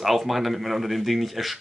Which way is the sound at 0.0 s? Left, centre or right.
Centre.